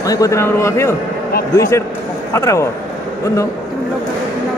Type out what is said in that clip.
अनि कति राम्रो भएको थियो, दुई सेट खतरा भयो हो नि त।